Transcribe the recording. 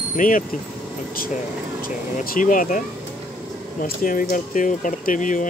नहीं आती? अच्छा चलो अच्छी बात है, मस्तियाँ भी करते हो, पढ़ते भी हो।